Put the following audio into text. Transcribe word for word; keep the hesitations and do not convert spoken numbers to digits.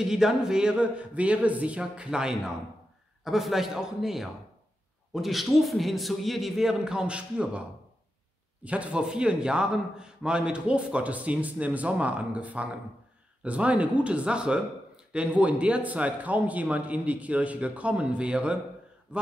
Die dann wäre, wäre sicher kleiner, aber vielleicht auch näher. Und die Stufen hin zu ihr, die wären kaum spürbar. Ich hatte vor vielen Jahren mal mit Hofgottesdiensten im Sommer angefangen. Das war eine gute Sache, denn wo in der Zeit kaum jemand in die Kirche gekommen wäre,